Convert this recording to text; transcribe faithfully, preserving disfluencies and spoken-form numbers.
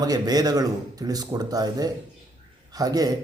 ನಮಗೆ ವೇದಗಳು ತಿಳಿಸ್ಕೊಡ್ತಾ ಇದೆ. ಹಾಗೆ.